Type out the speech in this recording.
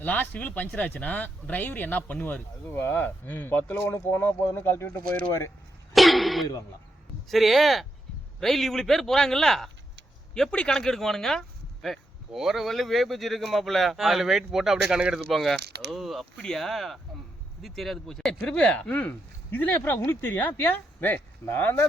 Last wheel puncture ஆச்சுன்னா driver என்ன பண்ணுவாரு? அதுவா, 10ல் 1 போனா போதுன்னு கழட்டி விட்டு போயிடுவாரு. போயிடுவாங்களா? சரி, ரயில் இவ்வளவு பேர் போறாங்கல்ல, எப்படி கணக்கு எடுக்குவானுங்க? போற வழி வேபிச்சு இருக்கு மாப்பிள்ள, அதுல வெயிட் போட்டு அப்படியே கணக்கு எடுத்துப்பாங்க. ஓ அப்படியா? இது தெரியாது போச்சு. ஏய், பிரபு, இதுல எப்படா உனக்கு தெரியும்? அப்படியா? டேய், நான் தான்.